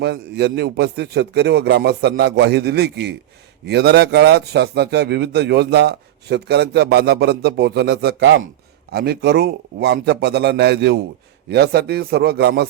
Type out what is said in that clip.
यांनी उपस्थित शेतकरी व ग्रामस्थांना ग्वाही दिली की येणाऱ्या काळात शासनाच्या विविध योजना शेतकऱ्यांच्या बांधापर्यंत पोहोचवण्याचं काम आम्ही करू व आमच्या पदाला न्याय देऊ. यासाठी सर्व ग्रामस्थ.